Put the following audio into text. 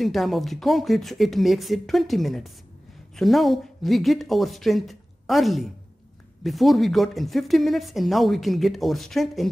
Time of the concrete, so it makes it 20 minutes. So now we get our strength early. Before we got in 50 minutes, and now we can get our strength in